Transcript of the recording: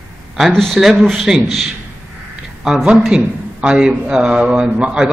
And the syllable syringe. One thing I